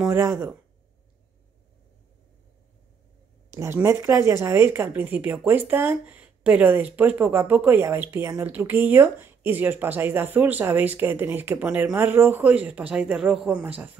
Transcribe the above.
Morado. Las mezclas ya sabéis que al principio cuestan, pero después poco a poco ya vais pillando el truquillo y si os pasáis de azul sabéis que tenéis que poner más rojo y si os pasáis de rojo más azul.